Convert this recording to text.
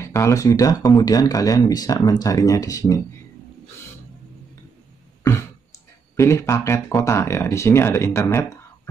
Kalau sudah, kemudian kalian bisa mencarinya di sini. Pilih paket kota ya. Di sini ada internet,